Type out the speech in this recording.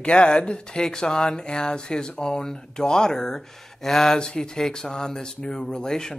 Ged takes on as his own daughter as he takes on this new relationship.